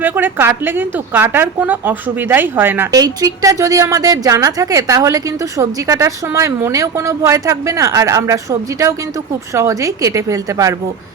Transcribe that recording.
করে কাটলে কিন্তু কাটার কোনো অসুবিধাই হয় না। এই ট্রিকটা যদি আমাদের জানা থাকে তাহলে কিন্তু সবজি কাটার সময় মনেও কোনো ভয় থাকবে না, আর আমরা সবজিটাও কিন্তু খুব সহজেই কেটে ফেলতে পারবো।